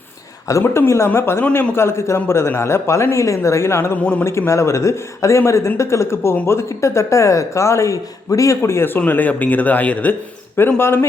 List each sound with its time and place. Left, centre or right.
0.6 s speech: left
9.0 s speech: left
10.8 s speech: left